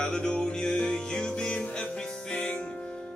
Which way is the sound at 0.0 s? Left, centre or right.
Centre.